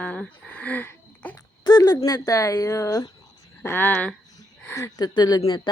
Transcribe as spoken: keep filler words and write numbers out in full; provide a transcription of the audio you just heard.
Tulog na tayo. Ha? Tutulog na tayo.